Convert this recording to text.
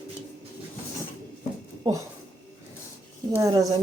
О, зараз.